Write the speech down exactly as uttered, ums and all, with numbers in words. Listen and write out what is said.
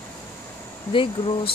They grow.